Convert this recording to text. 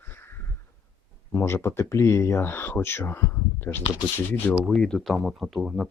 Може, потепліє, я хочу теж зробити відео, виїду там от на